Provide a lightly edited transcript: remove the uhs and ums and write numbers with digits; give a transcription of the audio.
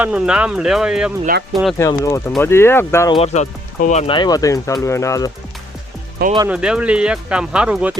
નું નામ લેવાય એમ લાગતું નથી. આમ જોવો તમે, હજી એક ધારો વરસાદ સવારના આવ્યો તો એમ ચાલુ. એને આ સવારનું દેવલી એક કામ સારું ગોતી.